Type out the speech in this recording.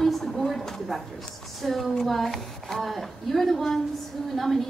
The board of directors. So you're the ones who nominate.